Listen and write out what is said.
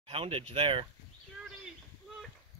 Poundage there. Judy, look.